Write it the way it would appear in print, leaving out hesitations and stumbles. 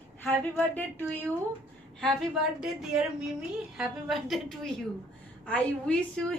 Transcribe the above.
Happy birthday to you, happy birthday dear Mimi, happy birthday to you. I wish you.